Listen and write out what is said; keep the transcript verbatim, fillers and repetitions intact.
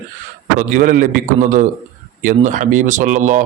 പ്രതിഫലം ലഭിക്കുന്നത് എന്ന് ഹബീബ് സല്ലല്ലാഹു.